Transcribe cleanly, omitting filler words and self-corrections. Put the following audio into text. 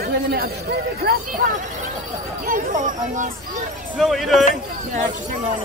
You know what you're doing? Yeah, she's.